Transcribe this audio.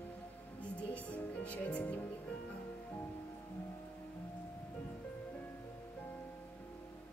Здесь кончается дневник Анны.